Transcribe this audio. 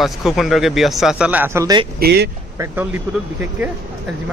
খুব সুন্দৰকৈ ব্যস্ত। আচলতে এই পেট্ৰল ডিপুটোত বিশেষকৈ যিমান।